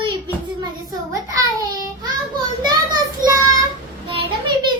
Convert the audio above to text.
ही pencil माझ्या सोबत आहे. हा गोंधळ कसला? मॅडम, ही.